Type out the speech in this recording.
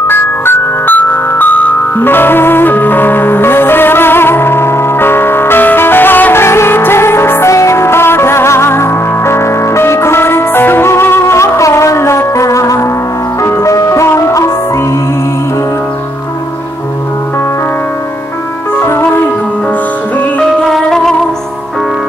Sajnos vége lesz.